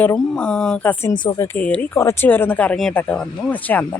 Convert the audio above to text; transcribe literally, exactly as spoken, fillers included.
കസിൻസും ഒക്കെ കയറി കുറച്ച് പേരൊന്ന് കറങ്ങിയിട്ടൊക്കെ വന്നു. പക്ഷേ അന്ന്.